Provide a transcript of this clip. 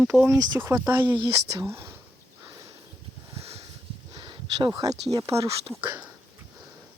Повністю хватає їсти. О. Ще в хаті є пару штук.